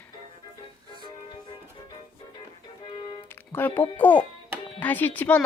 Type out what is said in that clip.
그걸 뽑고 다시 집어넣어.